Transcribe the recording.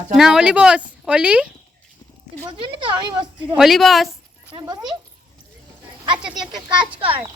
না, অলি বস, অলি। তুই বসবি না তো আমি বসছি। অলি বস। হ্যাঁ বসি। আচ্ছা তুই একটা কাজ কর।